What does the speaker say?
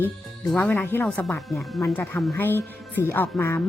หรือว่าเวลาที่เราสะบัดเนี่ยมันจะทำให้สีออกมา